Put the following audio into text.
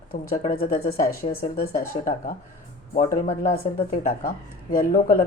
तुमच्याकडे जर त्याचं सॅशे असेल तर सॅशे टाका, बॉटलमधला असेल तर ते टाका. Yellow colour.